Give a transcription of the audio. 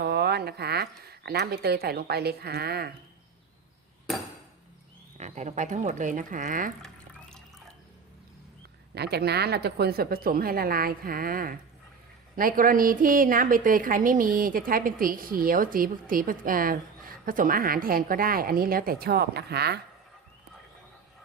อนนะคะเอาน้ำใบเตยใส่ลงไปเลยค่ะ ใส่ลงไปทั้งหมดเลยนะคะ หลังจากนั้นเราจะคนส่วนผสมให้ละลายค่ะ ในกรณีที่น้ำใบเตยใครไม่มีจะใช้เป็นสีเขียวสี ผสมอาหารแทนก็ได้ อันนี้แล้วแต่ชอบนะคะ